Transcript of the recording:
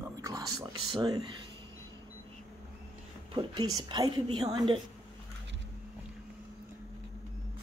On the glass like so. Put a piece of paper behind it.